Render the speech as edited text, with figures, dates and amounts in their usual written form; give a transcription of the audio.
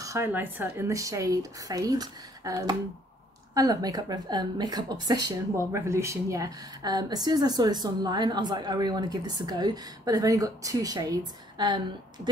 Highlighter in the shade Fade. I love Makeup Obsession, well, Revolution, yeah. As soon as I saw this online, I was like, I really want to give this a go, but they've only got two shades.